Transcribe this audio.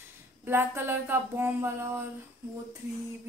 Black colour का bomb वाला और वो 3।